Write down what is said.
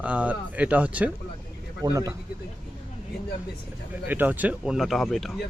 আর এটা হচ্ছে ওড়নাটা, এটা হচ্ছে ওড়নাটা হবে এটা।